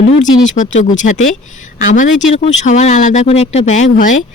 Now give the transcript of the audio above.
গোলুর জিনিসপত্র গুছাতে। আমাদের যেরকম সবার আলাদা করে একটা ব্যাগ হয়,